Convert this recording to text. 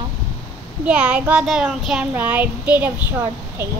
Yeah, I got that on camera. I did a short thing.